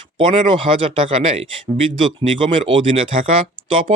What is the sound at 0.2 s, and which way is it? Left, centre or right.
Speech, right.